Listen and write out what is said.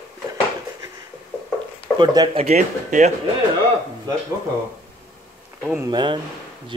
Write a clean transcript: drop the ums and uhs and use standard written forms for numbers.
Put that again here. Ja, bleibt locker. Oh man.